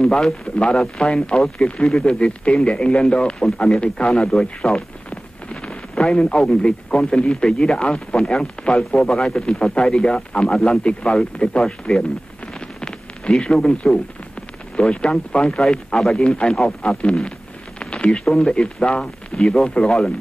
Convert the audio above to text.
Bald war das fein ausgeklügelte System der Engländer und Amerikaner durchschaut. Keinen Augenblick konnten die für jede Art von Ernstfall vorbereiteten Verteidiger am Atlantikwall getäuscht werden. Sie schlugen zu. Durch ganz Frankreich aber ging ein Aufatmen. Die Stunde ist da, die Würfel rollen.